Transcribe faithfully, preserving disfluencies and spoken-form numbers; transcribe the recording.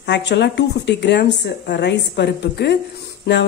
ஆக்சுவலாக two fifty grams rice பருப்புக்கு நான்.